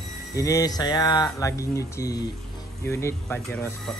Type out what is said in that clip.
Ini saya lagi nyuci unit Pajero Sport.